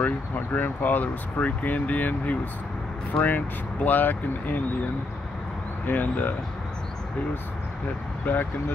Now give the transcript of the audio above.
My grandfather was Creek Indian. He was French, black, and Indian. And he was back in the